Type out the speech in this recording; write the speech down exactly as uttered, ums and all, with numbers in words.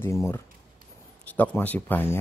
Timur. Stok masih banyak.